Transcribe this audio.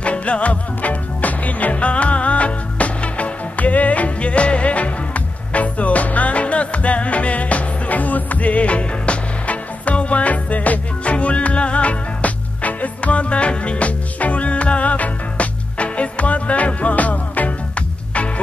Love in your heart, yeah, yeah. So understand me, Susie. So I say, true love is what I need. True love is what I want.